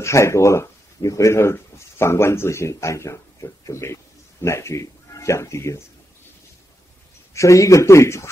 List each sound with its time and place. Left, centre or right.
0.0 s speech: left
7.3 s speech: left